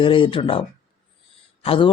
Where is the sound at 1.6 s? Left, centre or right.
Left.